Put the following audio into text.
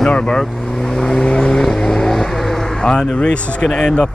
Nürburg. And the race is going to end up